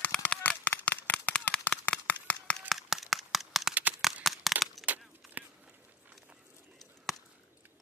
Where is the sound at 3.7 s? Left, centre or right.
Right.